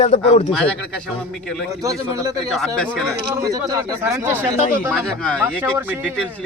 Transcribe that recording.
तर परवडते साहेब. माझ्याकडे कशामुळे मी केलं की मी स्वतः त्याच्यावर अभ्यास केला. माझ्या एक एक मी डिटेल्स.